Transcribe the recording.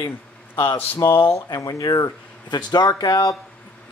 Small, and if it's dark out,